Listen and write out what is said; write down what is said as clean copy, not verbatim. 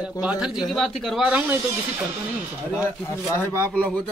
पाठक जी की बात ही करवा रहा हूँ, नहीं तो किसी करता नहीं हूँ। अरे साहब आप न होते।